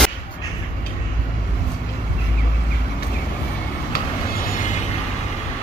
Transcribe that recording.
(no speech)